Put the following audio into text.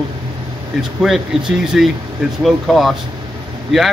It's quick, it's easy, it's low cost. The